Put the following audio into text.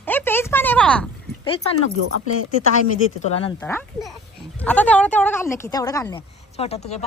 ए, page पाणी आहे बाळा, पेज पाणी नको घेऊ. आपले तिथं आहे, मी देते तुला नंतर. हा, आता तेवढं तेवढं घालणे की तेवढं घालणे छोट्या तुझ्या.